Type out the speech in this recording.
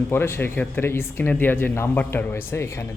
পরে সেক্ষেত্রে স্ক্রিনে দেওয়া যে নাম্বারটা রয়েছে এখানে।